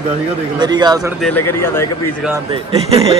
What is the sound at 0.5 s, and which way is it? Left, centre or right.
Speech, centre.